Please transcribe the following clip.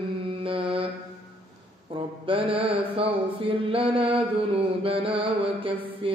ربنا فاغفر لنا ذنوبنا وكفر.